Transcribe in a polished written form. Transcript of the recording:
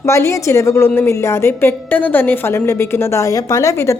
വലിയ ചിലവുകളൊന്നുമില്ലാതെ പെട്ടെന്ന് തന്നെ ഫലം ലഭിക്കുന്നതായ പലവിധ.